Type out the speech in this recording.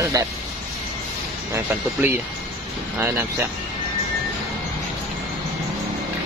Rất là đẹp. Đây, phần túp ly này. Đấy, anh em xem.